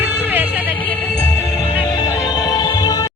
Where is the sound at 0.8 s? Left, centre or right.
Centre.